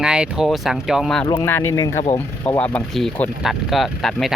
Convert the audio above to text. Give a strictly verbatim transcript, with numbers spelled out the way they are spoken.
ไงโทรสั่งจองมาล่วงหน้านิดนึงครับผม เพราะว่าบางทีคนตัดก็ตัดไม่ทัน